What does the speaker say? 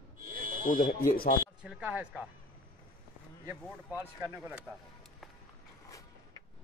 उधर ये साथ छिलका है इसका, ये बूट पॉलिश करने को लगता है।